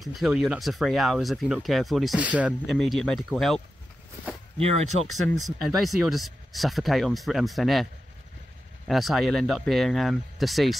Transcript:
Can kill you in up to 3 hours if you're not careful and you seek immediate medical help. Neurotoxins, and basically you'll just suffocate on thin air. And that's how you'll end up being deceased.